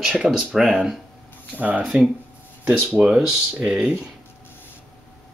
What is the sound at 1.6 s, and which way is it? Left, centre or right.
Speech, right.